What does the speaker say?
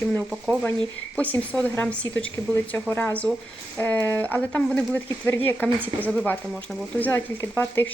Вони упаковані, по 700 грам сіточки були цього разу. Але там вони були такі тверді, як камінці позабивати можна було. То взяла тільки два тих.